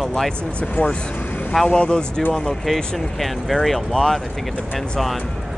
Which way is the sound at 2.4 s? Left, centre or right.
Centre.